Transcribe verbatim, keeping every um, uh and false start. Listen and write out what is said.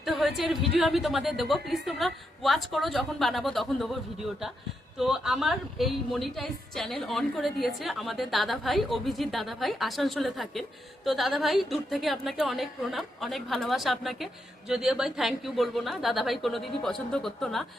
তো হয়েছে, এর ভিডিও আমি তোমাদের দেবো, প্লিজ তোমরা ওয়াচ করো, যখন বানাবো তখন দেবো ভিডিওটা। তো আমার এই monetize channel on করে দিয়েছে আমাদের দাদা ভাই অভিজিৎ দাদা ভাই, আসানসোলে থাকেন। তো দাদা ভাই, দূর থেকে আপনাকে অনেক প্রণাম, অনেক ভালোবাসা আপনাকে। যদিও ভাই thank you বলবো না, দাদা ভাই কোনোদিনই পছন্দ করতো না।